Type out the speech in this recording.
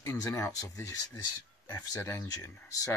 Ins and outs of this FZ engine. So